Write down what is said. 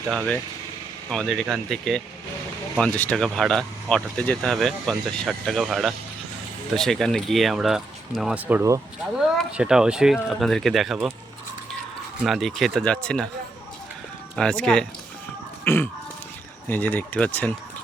যেতে হবে আমাদের এখান থেকে 50 টাকা ভাড়া, অটোতে যেতে হবে 50-60 টাকা ভাড়া। তো সেখানে গিয়ে আমরা নামাজ পড়ব, সেটা অবশ্যই আপনাদেরকে দেখাবো। না দেখে তো যাচ্ছি না আজকে। এই যে দেখতে পাচ্ছেন।